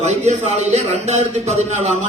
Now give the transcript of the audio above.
வைத்தியசாலையிலே 2014ஆம்.